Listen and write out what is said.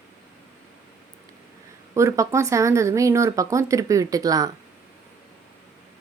ஒரு பக்கம் செவந்ததுமே இன்னொரு பக்கம் திருப்பி விட்டுக்கலாம்.